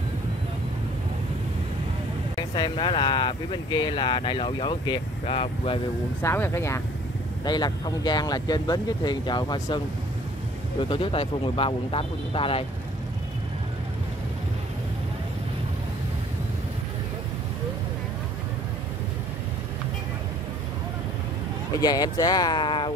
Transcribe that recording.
Đang xem đó là phía bên kia là đại lộ Võ Văn Kiệt về quận 6 nha cả nhà. Đây là không gian là trên bến dưới thuyền chợ Hoa Xuân được tổ chức tại phường 13 quận 8 của chúng ta đây. Bây giờ em sẽ